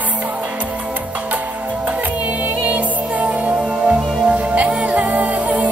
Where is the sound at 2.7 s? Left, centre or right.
Right.